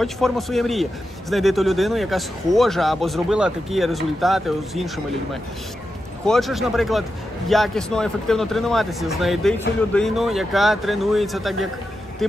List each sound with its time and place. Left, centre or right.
0.0 s a man's voice: centre